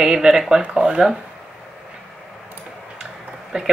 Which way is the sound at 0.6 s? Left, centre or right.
Right.